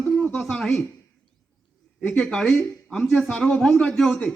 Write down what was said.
होतो असा नाही. एकेकाळी आमचे सार्वभौम राज्य होते.